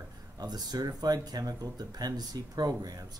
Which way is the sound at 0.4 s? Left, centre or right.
Right.